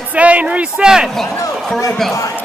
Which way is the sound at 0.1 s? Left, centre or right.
Right.